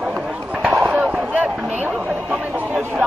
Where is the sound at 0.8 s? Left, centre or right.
Centre.